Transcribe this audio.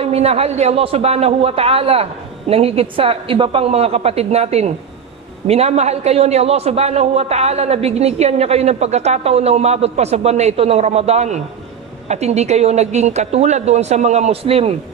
Minahal ni Allah subhanahu wa ta'ala ng higit sa iba pang mga kapatid natin. Minamahal kayo ni Allah subhanahu wa ta'ala na binigyan niya kayo ng pagkakataon na umabot pa sa buwan na ito ng Ramadan. At hindi kayo naging katulad doon sa mga Muslim.